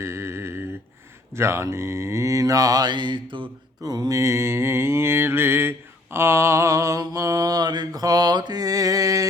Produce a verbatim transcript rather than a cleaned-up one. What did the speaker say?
জানি নাই তো তুমি এলে আমার ঘরে।